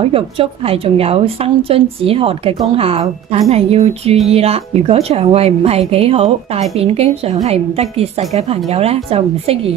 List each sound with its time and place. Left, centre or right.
0.0 s a woman's voice: right